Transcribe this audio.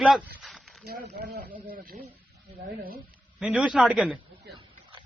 నేను చూసిన ఆడికెళ్ళి.